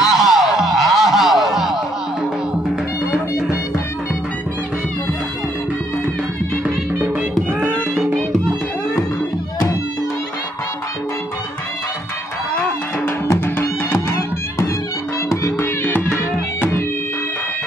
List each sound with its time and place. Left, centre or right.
0.0 s music: centre
13.0 s music: left
15.2 s music: left